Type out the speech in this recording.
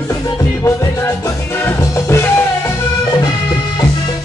Soy nativo de La Guajira.